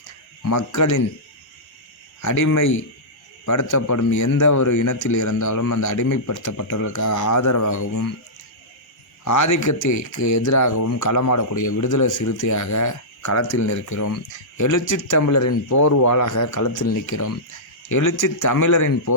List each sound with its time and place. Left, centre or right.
0.4 s speech: left
2.2 s speech: left
9.2 s speech: left